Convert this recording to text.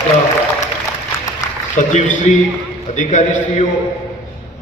આપણા સચિવશ્રી, અધિકારીશ્રીઓ.